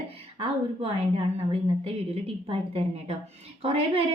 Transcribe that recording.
ആ ഒരു പോയിന്റാണ് നമ്മൾ ഇന്നത്തെ വീഡിയോയിൽ ടിപ്പായിട്ട് തരുന്നത് കേട്ടോ. കുറേ പേര്.